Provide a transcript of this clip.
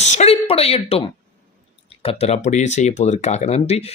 செழிப்படையட்டும். கர்த்தர் அப்படியே செய்ய போவதற்காக நன்றி.